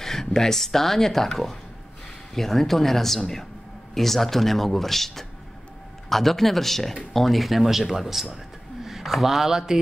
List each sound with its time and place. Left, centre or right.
0.0 s speech: centre